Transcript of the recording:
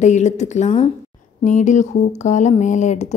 இழுத்துக்கலாம். Needle ஹூக்கால் மேலே எடுத்து.